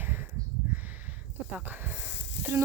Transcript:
То так.